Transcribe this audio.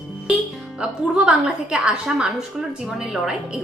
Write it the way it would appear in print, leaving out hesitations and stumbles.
এই পূর্ব বাংলা থেকে আসা মানুষগুলোর জীবনের লড়াই এই।